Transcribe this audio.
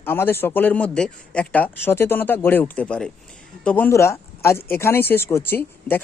আমাদের সকলের মধ্যে একটা সচেতনতা গড়ে উঠতে পারে। তো বন্ধুরা, আজ এখানেই শেষ করছি। দেখা।